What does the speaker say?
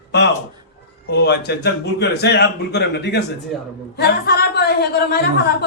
পাও। ও আচ্ছা, যাক, ভুল করে সেই আর ভুল করেন না, ঠিক আছে? জি, আর বলবো। হেরা ছাড়ার পরে হে করে মাইরা ফেলার।